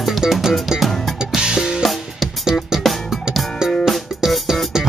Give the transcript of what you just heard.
(no speech)